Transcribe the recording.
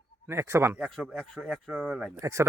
100 ban? 100, 100, 100 line. 100.